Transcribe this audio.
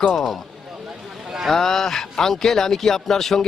কম। Uncle, আমি কি আপনার সঙ্গে